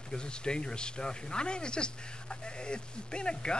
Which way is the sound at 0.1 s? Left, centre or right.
Left.